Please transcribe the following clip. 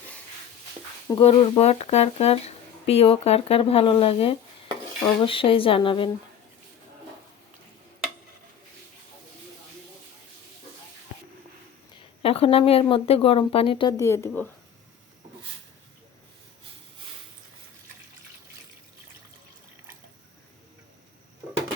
গরুর বট কার কার প্রিয়, কার কার ভালো লাগে অবশ্যই জানাবেন। এখন আমি এর মধ্যে গরম পানিটা দিয়ে দিব।